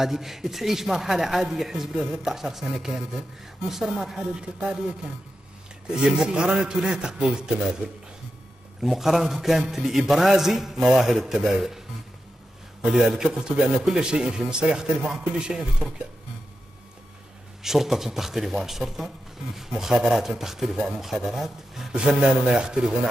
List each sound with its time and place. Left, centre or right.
0.0 s a man's voice: centre
5.9 s a man's voice: centre
8.8 s a man's voice: centre
12.8 s a man's voice: centre
13.2 s speech: centre
17.6 s a man's voice: centre
21.9 s speech: right